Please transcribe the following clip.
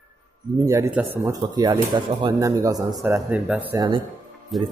Mindjárt itt lesz a macska kiállítás, ahol nem igazán szeretném beszélni, mert itt.